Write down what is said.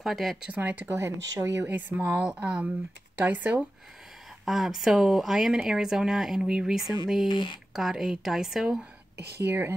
Claudette. Just wanted to go ahead and show you a small Daiso. So I am in Arizona and we recently got a Daiso here.